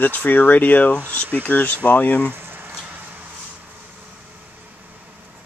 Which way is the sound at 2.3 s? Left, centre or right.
Right.